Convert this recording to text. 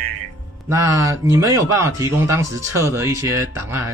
那你们有办法提供当时测的一些档案？